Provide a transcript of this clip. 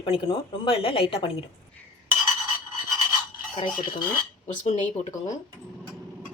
பண்ணிக்கணும். ரொம்ப இல்லை, லைட்டாக பண்ணிக்கணும். கடாய் போட்டுக்கோங்க. ஒரு ஸ்பூன் நெய் போட்டுக்கோங்க.